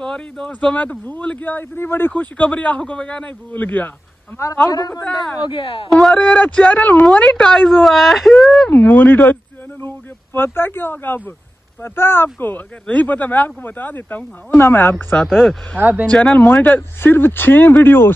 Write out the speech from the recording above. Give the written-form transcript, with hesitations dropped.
Sorry दोस्तों, मैं तो भूल गया, इतनी बड़ी खुशखबरी आपको मैं कहना ही भूल गया। हमारा आपको पता है हो गया, हमारा चैनल मोनेटाइज हुआ है, मोनेटाइज चैनल हो गया। पता क्या होगा अब? पता है आपको? अगर नहीं पता मैं आपको बता देता हूँ। हाँ ना, मैं आपके साथ चैनल मोनेटाइज सिर्फ 6 वीडियो।